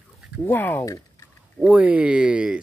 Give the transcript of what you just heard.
Wow. Wih.